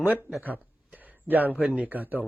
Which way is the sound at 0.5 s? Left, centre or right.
Right.